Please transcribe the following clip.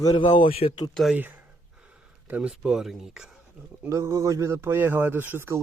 Wyrwało się tutaj ten spornik. Do kogoś by to pojechał, ale to jest wszystko.